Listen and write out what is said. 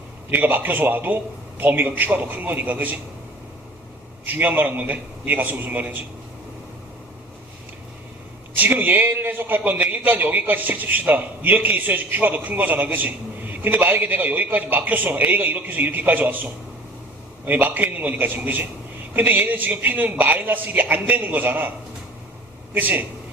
얘가 막혀서 와도 범위가 Q가 더 큰 거니까, 그지? 중요한 말 한 건데? 이해 갔어, 무슨 말인지? 지금 얘를 해석할 건데 일단 여기까지 채칩시다. 이렇게 있어야지 Q가 더 큰 거잖아, 그지? 근데 만약에 내가 여기까지 막혔어. A가 이렇게 해서 이렇게까지 왔어. 막혀 있는 거니까 지금, 그지? 근데 얘는 지금 P는 마이너스 1이 안 되는 거잖아. 그지?